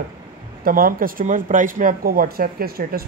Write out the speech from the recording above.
तमाम customers price में आपको व्हाट्सएप के स्टेटस।